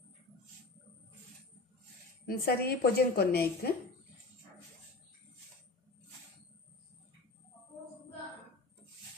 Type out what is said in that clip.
ಸರಿ ಪೊಜೆಂಕೊನ್ನೆ ಐಕ್.